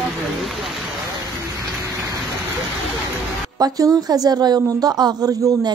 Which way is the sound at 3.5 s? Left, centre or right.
Right.